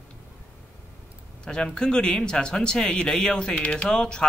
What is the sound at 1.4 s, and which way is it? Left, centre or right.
A man's voice, centre.